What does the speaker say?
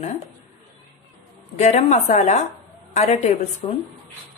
Garam masala 1/2 table spoon.